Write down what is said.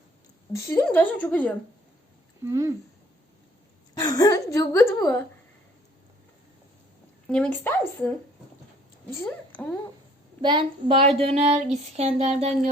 Bir şey değil mi? Gerçekten çok acı. Çok kötü bu. Yemek ister misin? Bir şey değil mi? Ama Ben Bar Döner İskender'den.